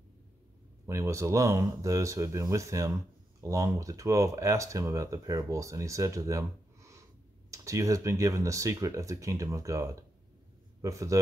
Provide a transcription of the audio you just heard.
When he was alone, those who had been with him, along with the 12, asked him about the parables, and he said to them, "To you has been given the secret of the kingdom of God, but for